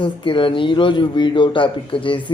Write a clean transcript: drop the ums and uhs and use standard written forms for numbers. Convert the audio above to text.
కిరణ్. ఈరోజు video topic వచ్చేసి.